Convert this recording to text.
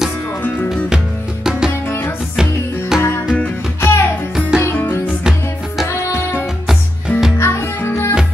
Score. And then you'll see how everything is different. I am not.